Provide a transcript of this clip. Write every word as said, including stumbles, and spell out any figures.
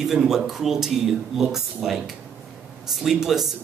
Even what cruelty looks like. Sleepless.